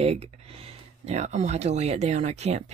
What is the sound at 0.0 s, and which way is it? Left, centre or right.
Speech, right.